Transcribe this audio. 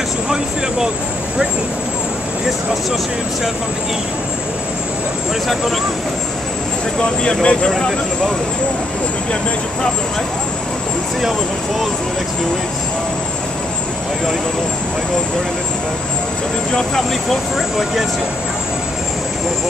So how you feel about Britain disassociating himself from the EU? What is that going to do? Is it going to be a major problem? It's going to be a major problem, right? We'll see how it unfolds in the next few weeks. I don't know. I know very little about it. So did your family vote for it or against it?